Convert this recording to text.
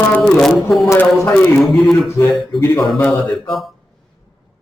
0,0 사이에 요 길이를 구해. 요 길이가 얼마가 될까?